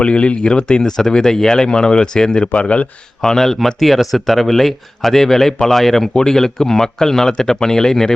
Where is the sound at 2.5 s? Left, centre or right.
Left.